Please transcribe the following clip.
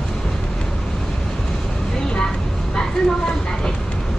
次は松野番場です。